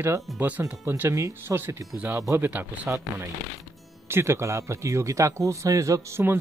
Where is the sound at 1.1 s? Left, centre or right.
Right.